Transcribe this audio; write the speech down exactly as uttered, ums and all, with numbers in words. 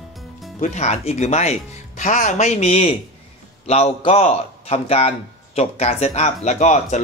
พื้นฐานอีกหรือไม่ ถ้าไม่มี เราก็ทำการจบการ setup แล้วก็จะ